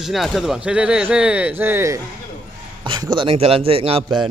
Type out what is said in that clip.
Sini aja tuh, Bang. Si. Aku tak neng jalan sik ngaban.